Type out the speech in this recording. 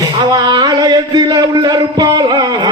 அவ ஆலயத்தில உள்ள இருப்பாளா.